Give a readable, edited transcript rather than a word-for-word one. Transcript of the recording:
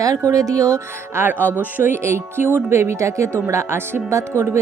করে দিও, আর অবশ্যই এই কিউট বেবিটাকে তোমরা আশীর্বাদ করবে।